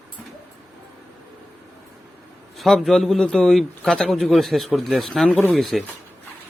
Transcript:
সব জলগুলো তো ওই কাচাকুচি করে শেষ করে দিলে, স্নান করবে কিসে?